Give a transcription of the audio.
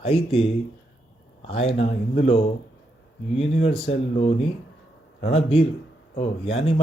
అయితే ఆయన ఇందులో యూనివర్సల్లోని రణబీర్ యానిమల్.